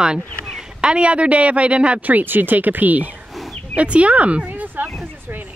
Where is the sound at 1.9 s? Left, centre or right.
Right.